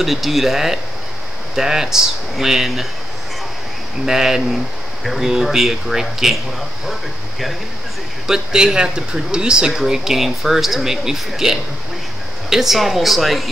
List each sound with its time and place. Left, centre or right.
0.0 s speech: centre
4.0 s speech: centre
5.0 s speech: centre
8.3 s speech: centre